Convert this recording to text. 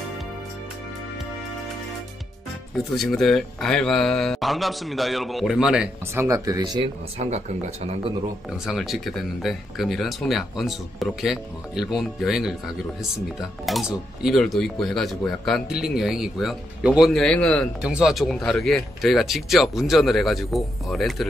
유튜브 친구들 알바 반갑습니다, 여러분. 오랜만에 삼각대 대신 삼각근과 전완근으로 영상을 찍게 됐는데, 금일은 소냐, 언수 이렇게 일본 여행을 가기로 했습니다. 언수 이별도 있고 해가지고 약간 힐링 여행이고요. 요번 여행은 평소와 조금 다르게 저희가 직접 운전을 해가지고 렌트를